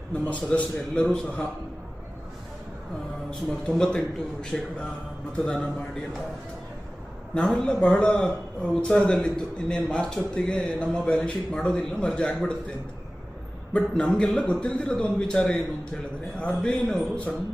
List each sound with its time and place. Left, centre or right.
0.1 s a man's voice: centre
3.8 s a man's voice: centre
7.3 s a man's voice: centre
13.7 s a man's voice: centre
16.7 s a man's voice: centre